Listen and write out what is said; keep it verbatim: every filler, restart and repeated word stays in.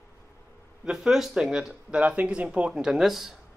The first thing that, that I think is important, and this